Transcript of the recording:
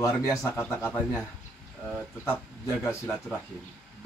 Luar biasa kata-katanya, tetap jaga silaturahim.